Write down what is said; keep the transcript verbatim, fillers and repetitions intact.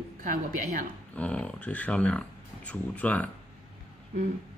看给我变现了。哦，这上面主钻。嗯。